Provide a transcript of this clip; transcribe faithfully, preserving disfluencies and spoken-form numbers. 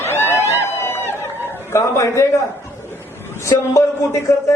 का माहितीये का? शंभर कोटी खर्च आहे.